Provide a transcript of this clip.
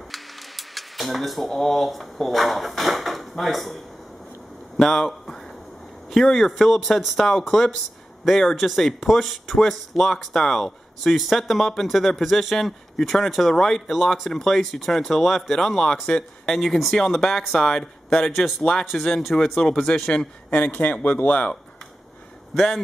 And then this will all pull off nicely. Now, here are your Phillips head style clips. They are just a push, twist, lock style. So you set them up into their position, you turn it to the right, it locks it in place, you turn it to the left, it unlocks it, and you can see on the back side that it just latches into its little position and it can't wiggle out. Then